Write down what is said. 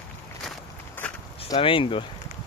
Giustamente.